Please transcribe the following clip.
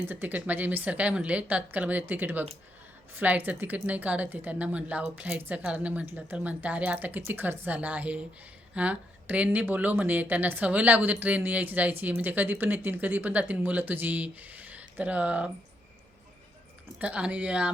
ट्रेनचं तिकीट माझे मिस्टर काय म्हणले, तात्काळमध्ये तिकीट बघ, फ्लाईटचं तिकीट नाही काढत आहे. त्यांना म्हटलं, अहो फ्लाईटचं काढणं म्हटलं तर म्हणते, अरे आता किती खर्च झाला आहे, हां ट्रेननी बोलव म्हणे, त्यांना सवय लागू दे ट्रेननी यायची जायची, म्हणजे कधी पण येतील कधी पण जातील मुलं तुझी. तर आणि.